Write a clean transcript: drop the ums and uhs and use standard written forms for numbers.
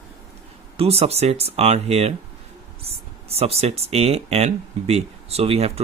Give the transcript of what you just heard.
Two subsets are here, subsets A and B. So we have to